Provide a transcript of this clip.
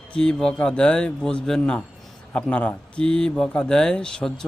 কি বকা দেয় বুঝবেন না আপনারা, কি বকা দেয় সহ্য।